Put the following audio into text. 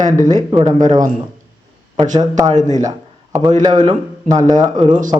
Candle ഇവിടം വരെ വന്നു, പക്ഷെ താഴ്ന്നില്ല. അപ്പോൾ ഈ ലെവലും നല്ല ഒരു.